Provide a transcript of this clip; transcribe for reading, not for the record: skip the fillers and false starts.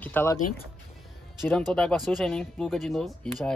Que tá lá dentro. Tirando toda a água suja, aí nem pluga de novo e já